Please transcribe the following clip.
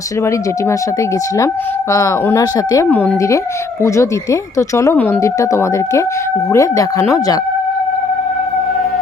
পাশের বাড়ির জেঠিমার সাথে গেছিলাম ওনার সাথে মন্দিরে পুজো দিতে। তো চলো মন্দিরটা তোমাদেরকে ঘুরে দেখানো যাক।